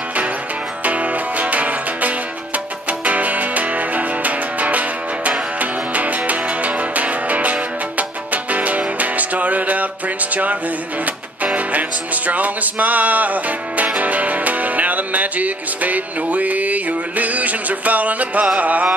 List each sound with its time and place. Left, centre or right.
0.8 s music: right